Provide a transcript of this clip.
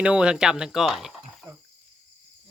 นูทั้งจ้ำทั้งก้อย